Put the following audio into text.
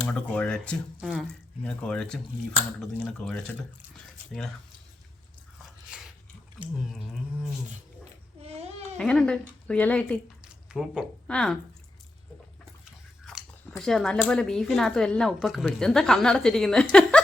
അങ്ങോട്ട് കുഴച്ച് ഇങ്ങനെ കുഴച്ച് ബീഫ് അങ്ങോട്ട് എടുത്ത് ഇങ്ങനെ കുഴച്ചിട്ട് ഇങ്ങനെ. എങ്ങനുണ്ട് റിയലായിട്ട്? സൂപ്പർ. ആ, പക്ഷെ നല്ലപോലെ ബീഫിനകത്തും എല്ലാം ഉപ്പൊക്കെ പിടിച്ചു. എന്താ കണ്ണടച്ചിരിക്കുന്നത്?